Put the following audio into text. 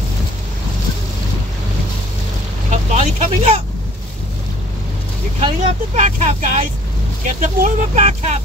Body coming up. You're cutting up the back half, guys. Get the more of a back half.